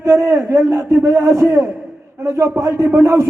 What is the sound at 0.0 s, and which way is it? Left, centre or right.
A man's voice, right.